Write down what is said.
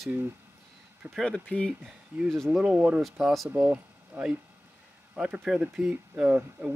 To prepare the peat, use as little water as possible. I prepare the peat a